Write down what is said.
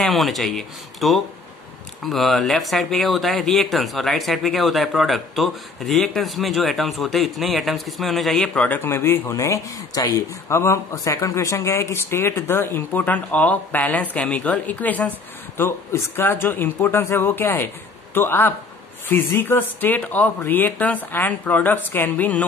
होने चाहिए। तो लेफ्ट साइड पे क्या होता है रिएक्टेंस और राइट साइड पे क्या होता है प्रोडक्ट। तो रिएक्टेंस में जो एटम्स होते हैं इतने ही एटम्स किसमें होने चाहिए, प्रोडक्ट में भी होने चाहिए। अब हम सेकंड क्वेश्चन क्या है कि state the importance of balance chemical equations. तो इसका जो इंपॉर्टेंस है वो क्या है, तो आप physical state of reactants and products can be known.